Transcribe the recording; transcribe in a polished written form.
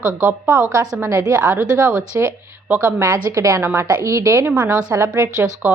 ఒక గొప్ప అవకాశం అనేది అరుదుగా వచ్చే ఒక మ్యాజిక్ డే అన్నమాట. ఈ డేని మనం సెలబ్రేట్ చేసుకోవాలి.